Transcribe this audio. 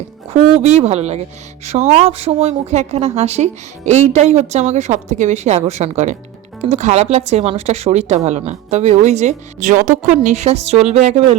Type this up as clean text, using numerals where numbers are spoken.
খুবই ভালো লাগে। সব সময় মুখে একখানা হাসি, এইটাই হচ্ছে আমাকে সব থেকে বেশি আকর্ষণ করে। কিন্তু খারাপ লাগছে মানুষটার শরীরটা ভালো না। তবে ওই যে যতক্ষণ নিঃশ্বাস চলবে একেবারে।